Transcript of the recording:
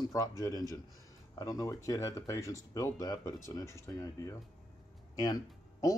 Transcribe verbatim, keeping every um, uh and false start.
Prop jet engine. I don't know what kid had the patience to build that, but it's an interesting idea. And